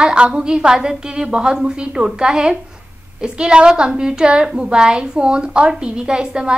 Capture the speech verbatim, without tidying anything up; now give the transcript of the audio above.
आंखों की हिफाजत के लिए बहुत मुफीद टोटका है। इसके अलावा computer, mobile phone और टीवी का इस्तेमाल।